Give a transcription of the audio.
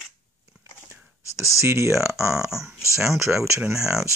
It's the Cydia soundtrack, which I didn't have.